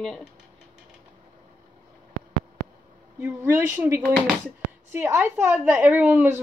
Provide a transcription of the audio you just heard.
it. You really shouldn't be gluing this. See, I thought that everyone was